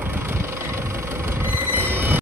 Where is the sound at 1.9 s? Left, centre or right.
Right.